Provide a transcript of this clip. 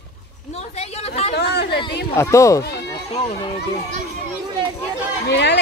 No sé, yo no sé. A todos les dimos. ¿A todos? A todos les dimos. Mira.